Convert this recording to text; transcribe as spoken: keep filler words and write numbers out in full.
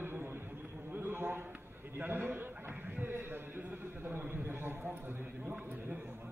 Dans les conditions deux cents. Et talons à vitesse, les deux seuls étalons à vitesse en France avec les blancs, d'ailleurs.